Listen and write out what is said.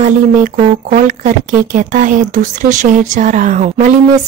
मालीमे को कॉल करके कहता है दूसरे शहर जा रहा हूँ। मालीमे।